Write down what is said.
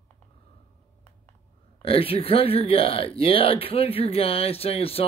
It's your country guy. Yeah, country guy sang a song.